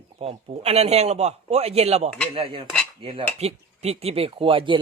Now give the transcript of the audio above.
พร้อมปรุง อันนั้นแห้งแล้วบ่ โอ้ย เย็นแล้วบ่ เย็นแล้ว เย็นแล้ว เย็นแล้ว พริกที่ไปคั่วเย็น